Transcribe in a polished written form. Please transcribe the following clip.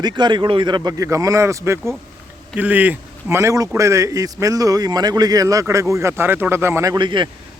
ಅಧಿಕಾರಿಗಳು ಇದರ ಬಗ್ಗೆ ಗಮನ ಹರಿಸಬೇಕು. ಇಲ್ಲಿ ಮನೆಗಳು ಕೂಡ ಇದೆ. ಈ ಸ್ಮೆಲ್ಲು ಈ ಮನೆಗಳಿಗೆ ಎಲ್ಲ ಕಡೆಗೂ, ಈಗ ತಾರೆ ತೋಟದ ಮನೆಗಳಿಗೆ.